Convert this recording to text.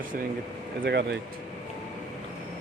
Ringgit এ জায়গার rate.